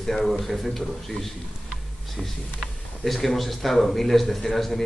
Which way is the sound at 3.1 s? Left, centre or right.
Centre.